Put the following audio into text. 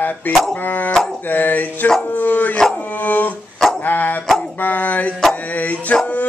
Happy birthday to you. Happy birthday to